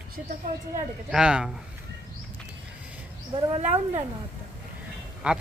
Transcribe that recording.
सीताफळाचं झाड आहे का ते? हा. बरोबर, लावून द्या ना आता. आता.